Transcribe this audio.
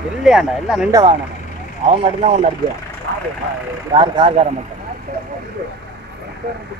இல்லையாண்டா, எல்லாம் நின்ற வாகனம். அவன் மட்டும்தான் கொண்டு அடிச்சான். கார்காரன் மட்டும்.